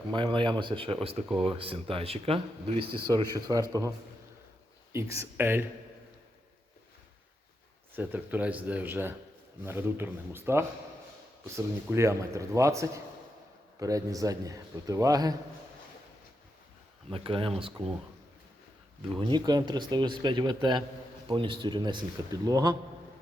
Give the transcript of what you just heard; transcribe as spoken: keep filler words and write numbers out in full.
Маємо в наявності ще ось такого сінтайчика двісті сорок четвертого X L. Це тракторець, де вже на редукторних мостах. Посередині колія метр двадцять, передні, задні противаги. На КМовському двигуні К М триста вісімдесят п'ять В Т, повністю рівнесенька підлога.